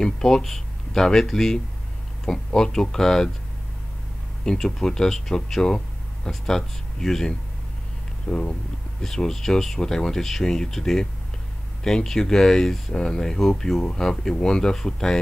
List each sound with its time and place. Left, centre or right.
0.0 s speech: centre
4.5 s speech: centre
8.3 s speech: left
9.0 s speech: centre